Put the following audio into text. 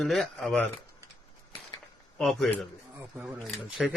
দিলে আবার অফ হয়ে যাবে।